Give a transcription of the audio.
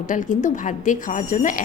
ডাল কিন্তু ভাত দিয়ে খাওয়ার জন্য।